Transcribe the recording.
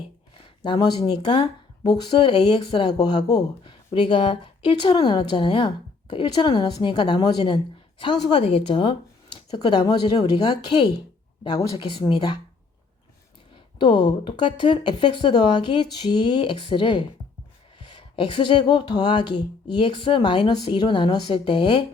나머지니까 몫을 ax라고 하고 우리가 1차로 나눴잖아요. 그 1차로 나눴으니까 나머지는 상수가 되겠죠. 그래서 그 나머지를 우리가 k라고 적겠습니다. 또 똑같은 fx 더하기 gx를 x제곱 더하기 2x 마이너스 2로 나눴을 때.